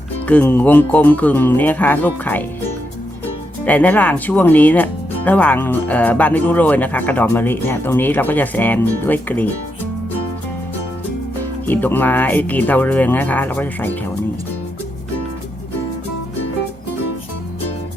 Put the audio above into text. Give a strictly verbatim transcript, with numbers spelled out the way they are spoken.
กึ่งวงกลมกึ่งเนี่ยค่ะรูปไข่ แต่ในระหว่างช่วงนี้เนี่ยระหว่างบานไม่รู้โรยนะคะ กระดอกมะลิเนี่ยตรงนี้เราก็จะแซมด้วยกลีบ กลีบดอกไม้กลีบดาวเรืองนะคะ เราก็จะใส่แถวนี้